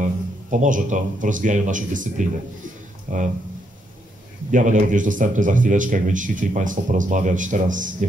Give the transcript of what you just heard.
Pomoże to w rozwijaniu naszej dyscypliny. Ja będę również dostępny za chwileczkę, jak będziecie chcieli Państwo porozmawiać. Teraz nie.